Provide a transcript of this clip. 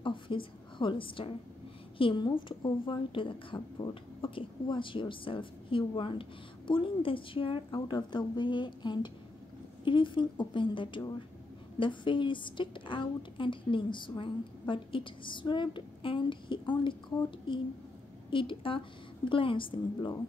Of his holster. He moved over to the cupboard. "Okay, watch yourself," he warned, pulling the chair out of the way and ripping open the door. The ferry sticked out and Ling swung, but it swerved and he only caught in it a glancing blow.